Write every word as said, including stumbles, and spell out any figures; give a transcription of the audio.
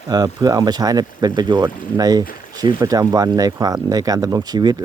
เพื่อเอามาใช้เป็นประโยชน์ในชีวิตประจำวันในความในการดำรงชีวิต